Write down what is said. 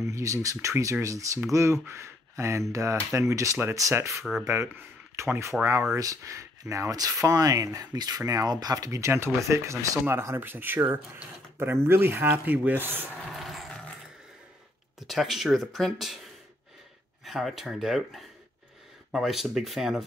Using some tweezers and some glue, and then we just let it set for about 24 hours. And now it's fine, at least for now. I'll have to be gentle with it because I'm still not 100% sure, but I'm really happy with the texture of the print and how it turned out. My wife's a big fan of